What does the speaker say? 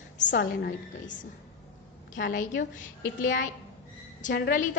Solenoid કહીશું. ખ્યાલ આવી ગયો? એટલે આ જનરલી.